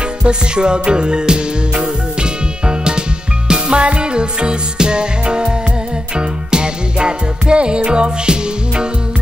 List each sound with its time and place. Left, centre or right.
0.2 s music: right